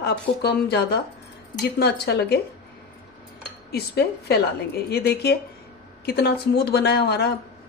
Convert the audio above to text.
आपको कम ज़्यादा जितना अच्छा लगे इस पे फैला लेंगे। ये देखिए कितना स्मूथ बना है हमारा।